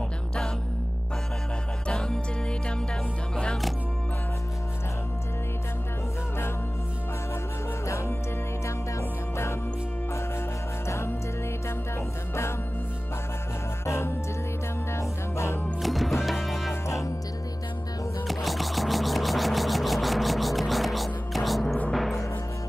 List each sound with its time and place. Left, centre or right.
1.9 s music: centre
7.8 s music: left
10.9 s music: left
13.8 s music: left
15.8 s music: centre
16.8 s music: left
18.2 s music: centre